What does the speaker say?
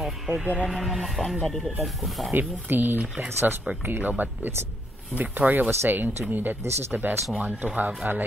Pwede ra naman makuan ba, dili dagko kaayo. 50 pesos per kilo, but it's Victoria was saying to me that this is the best one to have.